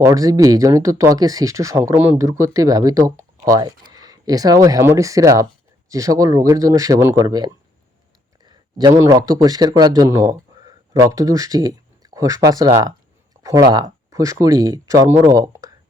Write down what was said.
পরজীবী জনিত ত্বকে সৃষ্ট সংক্রমণ দূর করতে ব্যবহৃত হয়। এছাড়াও হেমোডিস সিরাপ যে সকল রোগের জন্য সেবন করবেন, যেমন রক্ত পরিষ্কার করার জন্য, রক্তদুষ্টি, খোসপাঁচড়া, ফোড়া, ফুসকুড়ি, চর্মরোগ।